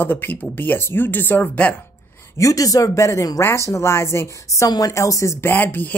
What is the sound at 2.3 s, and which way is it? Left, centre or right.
Speech, left.